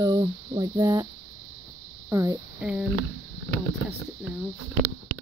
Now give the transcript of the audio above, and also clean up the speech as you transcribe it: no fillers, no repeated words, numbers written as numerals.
So, like that. Alright, and I'll test it now.